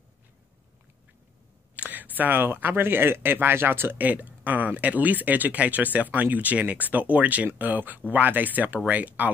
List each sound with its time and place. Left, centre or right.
1.8 s speech: right